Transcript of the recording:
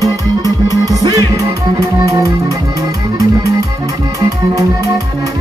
Sí.